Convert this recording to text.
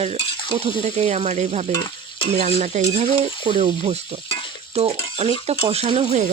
প্রথম থেকেই আমার এইভাবে আমি রান্নাটা এইভাবে করে অভ্যস্ত। তো অনেকটা কষানো হয়ে।